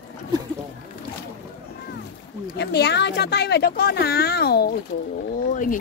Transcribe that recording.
Em bé ơi, cho tay vào cho con nào. Ôi trời ơi, nghịch.